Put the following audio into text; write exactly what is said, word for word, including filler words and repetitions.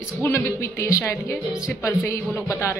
School में भी पीती है शायद ये, सिपर से ही वो लोग बता रहे।